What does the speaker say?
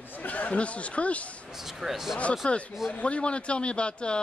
And this is Chris. This is Chris. So Chris, what do you want to tell me about